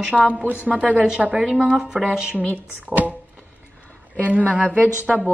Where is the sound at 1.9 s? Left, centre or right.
Centre.